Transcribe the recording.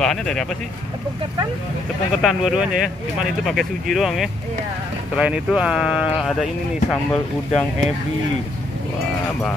Bahannya dari apa sih? Tepung ketan. Tepung ketan dua-duanya ya. Cuman itu pakai suji doang ya. Iya. Selain itu ada ini nih sambal udang ebi. Wah,